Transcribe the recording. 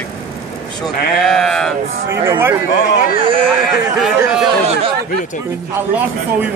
Show the abs. You know what? I lost before we.